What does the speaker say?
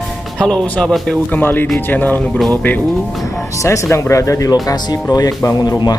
Halo sahabat PU, kembali di channel Nugroho PU. Saya sedang berada di lokasi proyek bangun rumah.